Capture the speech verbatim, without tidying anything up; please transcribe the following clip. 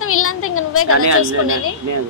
ఇల్లంతా ఇంకా నువ్వే కదా చూసుకునేది? నేను.